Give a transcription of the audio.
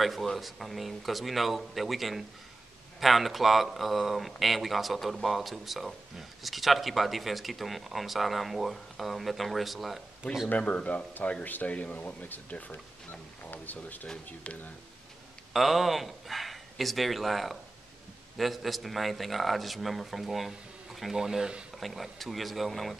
For us. I mean, because we know that we can pound the clock, and we can also throw the ball too. So just try to keep our defense, keep them on the sideline more, let them rest a lot. What do you remember about Tiger Stadium and what makes it different than all these other stadiums you've been at? It's very loud. That's the main thing I just remember from going there. I think like 2 years ago when I went.